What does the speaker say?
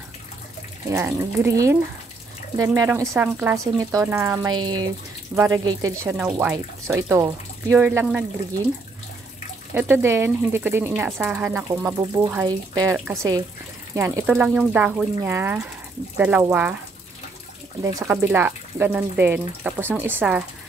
Ayan, green. Then, merong isang klase nito na may variegated siya na white. So, ito, pure lang na green. Ito din, hindi ko din inaasahan na kung mabubuhay. Pero, kasi, yan, ito lang yung dahon niya. Dalawa. And then, sa kabila, ganun din. Tapos, yung isa,